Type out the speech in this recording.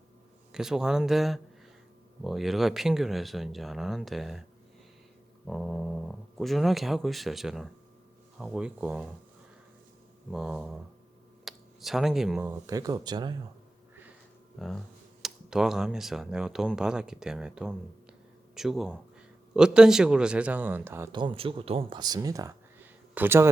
계속 하는데 뭐 여러 가지 핑계로 해서 이제 안 하는데 꾸준하게 하고 있어요. 저는 하고 있고 뭐 사는 게 뭐 별거 없잖아요. 도와가면서 내가 돈 받았기 때문에 돈 주고 어떤 식으로 세상은 다 돈 주고 돈 받습니다. 부자가.